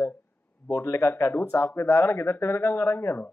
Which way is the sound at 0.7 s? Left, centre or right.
Left.